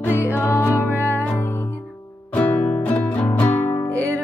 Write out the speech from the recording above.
Be alright. It'll